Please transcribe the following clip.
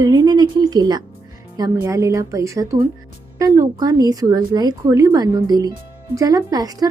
बहिणीने देखील केला. या मिळालेल्या पैशातून त्या लोकांनी सूरजला एक खोली बांधून दिली, ज्याला प्लास्टर.